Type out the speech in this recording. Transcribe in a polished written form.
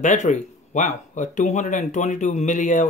Battery, wow, a 222 milliamp.